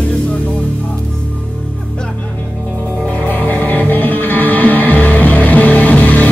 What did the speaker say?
Just start calling him Pops.